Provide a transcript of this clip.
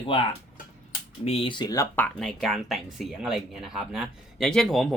ว่า มีศิลปะในการแต่งเสียงอะไรอย่างเงี้ยนะครับนะอย่างเช่นผม